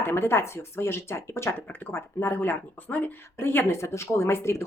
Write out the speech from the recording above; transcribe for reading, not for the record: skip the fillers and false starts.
Медитацію в своє життя і почати практикувати на регулярній основі, приєднуйся до школи майстрів.